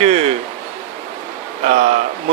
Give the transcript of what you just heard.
ชื่อ เมื